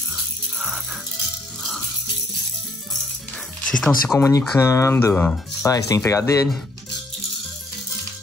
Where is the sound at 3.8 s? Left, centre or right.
Centre.